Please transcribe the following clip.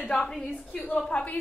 Adopting these cute little puppies.